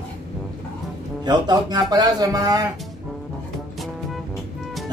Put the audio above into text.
Shout out nga pala sa mga